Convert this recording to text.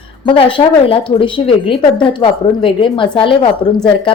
मग अशा वेळेला थोडीशी वेगळी पद्धत वापरून, वेगळे मसाले वापरून जर का